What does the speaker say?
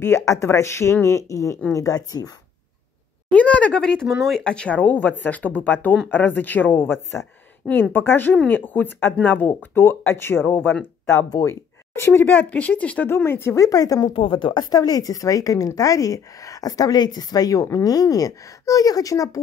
Отвращение и негатив. Не надо, говорит, мной очаровываться, чтобы потом разочаровываться. Нин, покажи мне хоть одного, кто очарован тобой. В общем, ребят, пишите, что думаете вы по этому поводу. Оставляйте свои комментарии, оставляйте свое мнение. Ну, а я хочу напомнить,